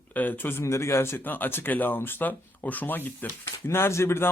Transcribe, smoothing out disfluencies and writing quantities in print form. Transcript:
Çözümleri gerçekten açık ele almışlar. Hoşuma gitti. Binlerce birden.